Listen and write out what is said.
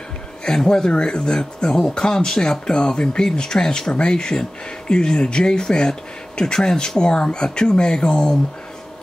And whether the whole concept of impedance transformation using a JFET to transform a 2 megohm